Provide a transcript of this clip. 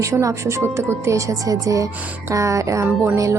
ভীষণ আফসোস করতে করতে এসেছে যে বোন এলো।